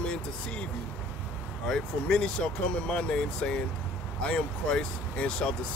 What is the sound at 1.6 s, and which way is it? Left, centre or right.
Speech, centre.